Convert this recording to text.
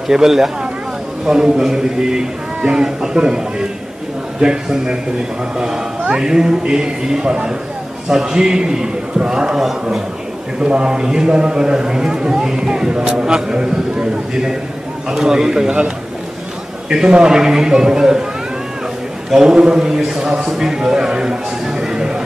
Cable යා. කළු ගඟ දිගේ යන අතරමඟ ජැක්සන් ඇන්තනි මහතා ගැයූ ඒ ගීපද සජීවීව ප්‍රාණවත් වන එතුමා මිහිඳන් වන මිනිත්තු කිහිපය පුරාවට නැවත දින අතරේ එතුමා වෙනුවෙන් ඔබට ගෞරවනීය සහ සුපින්දර ඇරයුමක් සිදු කිරීමට.